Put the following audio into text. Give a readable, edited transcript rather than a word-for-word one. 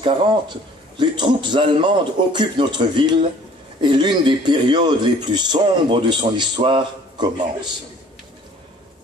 40, les troupes allemandes occupent notre ville et l'une des périodes les plus sombres de son histoire commence.